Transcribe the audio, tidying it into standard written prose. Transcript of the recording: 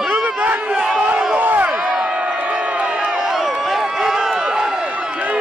Move it back to spot one.